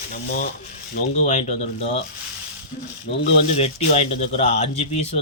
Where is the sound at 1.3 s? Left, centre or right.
Centre.